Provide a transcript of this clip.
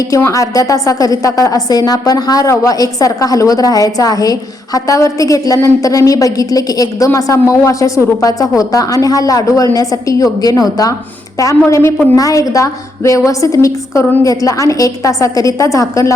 किंवा अर्ध्या तासाकरिता का असेना, पण हा रवा एकसारखा हलवत राहायचा आहे. हातावरती घेतल्यानंतर मी बघितले की एकदम असा मऊ अशा स्वरूपाचा होता आणि हा लाडू वळण्यासाठी योग्य नव्हता. त्यामुळे मी पुन्हा एकदा व्यवस्थित मिक्स करून घेतला आणि 1 तासाकरिता झाकण.